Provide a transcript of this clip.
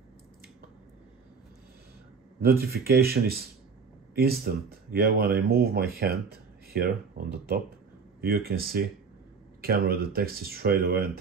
Notification is instant. Yeah, when I move my hand here on the top, you can see camera detects it straight away and